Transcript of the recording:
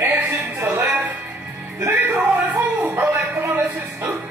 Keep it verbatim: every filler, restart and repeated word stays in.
And shifting to the left. The nigga could have wanted food, bro. Like, come on, that shit's stupid.